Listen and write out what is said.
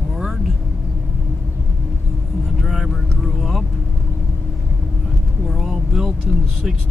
Ford. And the driver grew up. Were all built in the